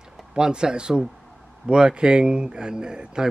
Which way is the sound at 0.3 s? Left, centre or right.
Centre.